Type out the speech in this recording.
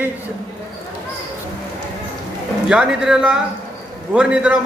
या निद्रेला घोर निद्रा.